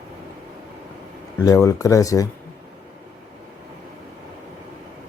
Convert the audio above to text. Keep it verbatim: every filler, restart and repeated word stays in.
Level કરે છે.